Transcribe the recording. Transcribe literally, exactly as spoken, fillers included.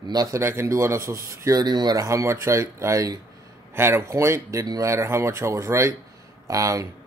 Nothing I can do on the Social Security, no matter how much I, I had a point, didn't matter how much I was right. Um,